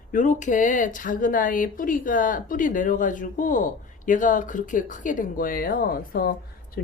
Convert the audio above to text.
요렇게 작은 아이 뿌리 내려가지고 얘가 그렇게 크게 된 거예요. 그래서 좀.